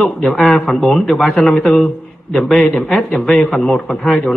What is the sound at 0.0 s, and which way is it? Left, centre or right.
A man's voice, centre.